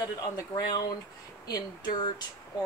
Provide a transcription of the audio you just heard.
Set it on the ground, in dirt, or